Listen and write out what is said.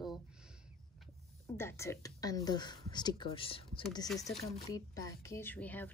So that's it, and the stickers. So this is the complete package we have.